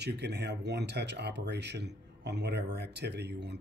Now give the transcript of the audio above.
You can have one-touch operation on whatever activity you want.